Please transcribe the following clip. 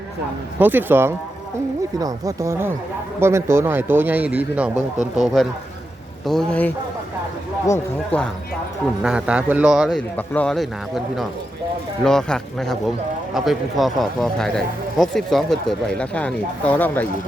62โอ้ยพี่น้องพ่อต่อรองบ่แม่นโตน้อยโตใหญ่อีหลีพี่น้องเบิ่งต้นโตเพิ่น โตใหญ่ ว่องเขากว้างหุ่นหน้าตาเพิ่นรอเลยบักรอเลยหน้าเพิ่นพี่น้อง รอคักนะครับผมเอาไปเป็นพอขอพอขายได้62เพิ่นเปิดไว้ราคานี่ต่อรองได้อีก